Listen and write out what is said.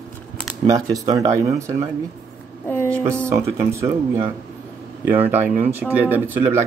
Il marque que c'est un diamond seulement, lui. Je sais pas s'ils sont tous comme ça ou il y a un diamond. Je sais que d'habitude, le Black.